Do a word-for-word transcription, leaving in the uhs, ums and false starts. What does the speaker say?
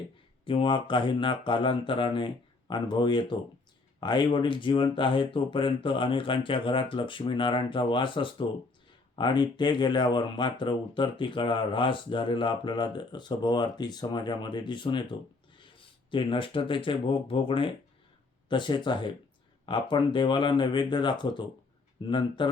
किंवा काहींना कालांतराने अनुभव येतो. आई वडील जिवंत आहे तोपर्यंत अनेकांच्या घरात लक्ष्मीनारायणचा वास असतो आणि ते गेल्यावर मात्र उतरती कळा ऱ्हास झालेला आपल्याला सभोवताली समाजामध्ये दिसून येतो. ते नष्टतेचे भोग भोगणे तसेच आहे. आपण देवाला नैवेद्य दाखवतो, नंतर.